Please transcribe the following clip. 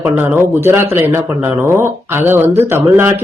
பண்ணானோ, குஜராத்ல என்ன பண்ணானோ, அதை வந்து தமிழ்நாட்டுல.